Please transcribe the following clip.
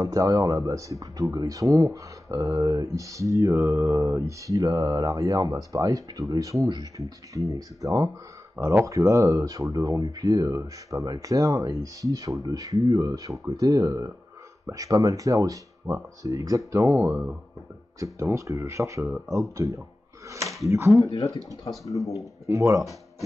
L'intérieur là, bah, c'est plutôt gris sombre. Ici là, à l'arrière, bah, c'est pareil, c'est plutôt gris sombre, juste une petite ligne, etc. Alors que là, sur le devant du pied, je suis pas mal clair, et ici, sur le dessus, sur le côté, bah, je suis pas mal clair aussi. Voilà, c'est exactement ce que je cherche à obtenir. Et du coup, T'as déjà tes contrastes globaux. Voilà.